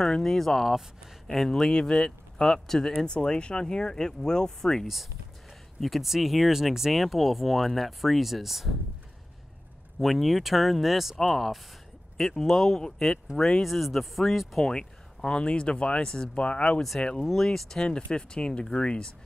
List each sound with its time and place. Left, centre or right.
0.0 s speech: centre
5.8 s speech: centre
9.9 s speech: centre
14.6 s speech: centre
16.4 s speech: left
17.4 s speech: centre
18.1 s speech: left